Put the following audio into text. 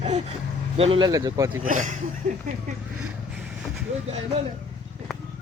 પેલું લઈ લેજો કોચી કોટા.